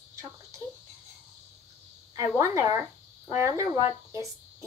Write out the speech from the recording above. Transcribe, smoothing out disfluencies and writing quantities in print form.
Chocolate cake? I wonder what is